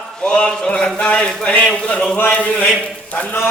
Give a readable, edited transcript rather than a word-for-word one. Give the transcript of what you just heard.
ஓம் சோகந்தாய வித்மஹே உக்ரரூபாய தீமஹி தன்னோ.